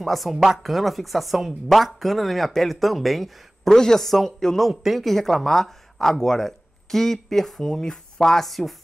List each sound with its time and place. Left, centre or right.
0.0 s speech: centre